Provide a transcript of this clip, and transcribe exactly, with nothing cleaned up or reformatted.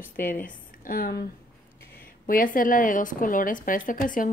Ustedes. Um, voy a hacerla de dos colores. Para esta ocasión.